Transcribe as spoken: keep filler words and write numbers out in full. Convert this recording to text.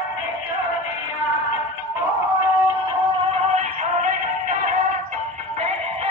प्रचोदयात्। ॐ भूर्भुवः स्वः।